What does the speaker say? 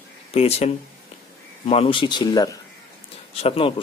পেয়েছেন মানুষী ছিল্লার। 7 নম্বর।